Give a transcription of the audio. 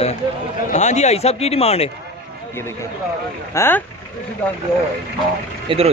हाँ जी भाई साहब, की डिमांड है? ये देखिए, हैं, इधर।